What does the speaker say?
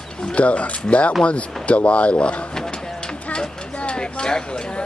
That one's Delilah. Exactly.